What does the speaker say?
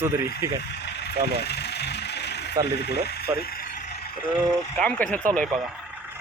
तरी ठीक आहे, चालू आहे, चालले ते पुढं, सॉरी. तर काम कशा चालू आहे बघा.